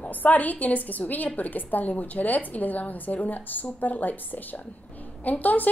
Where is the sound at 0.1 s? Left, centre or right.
Left.